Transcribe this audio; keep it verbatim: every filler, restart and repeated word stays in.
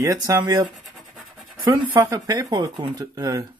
Jetzt haben wir fünffache PayPal-Konto. Äh,